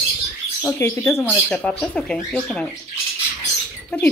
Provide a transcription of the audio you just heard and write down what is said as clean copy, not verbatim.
Okay, if he doesn't want to step up, that's okay. He'll come out. But he